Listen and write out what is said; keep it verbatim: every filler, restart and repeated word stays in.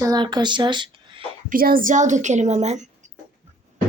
Arkadaşlar, biraz yağ dökelim hemen.